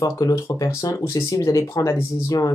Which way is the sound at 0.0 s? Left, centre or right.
Left.